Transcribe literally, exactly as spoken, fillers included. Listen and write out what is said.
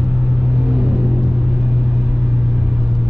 (no speech)